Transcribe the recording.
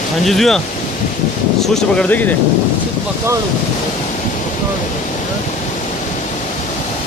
ہاں جی دویا سوچ پکڑ دے کی دے۔